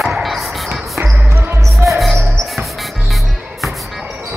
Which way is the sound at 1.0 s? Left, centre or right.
Right.